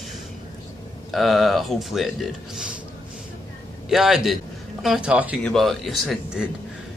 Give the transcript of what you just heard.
Hopefully I did. Yeah, I did. What am I talking about? Yes, I did.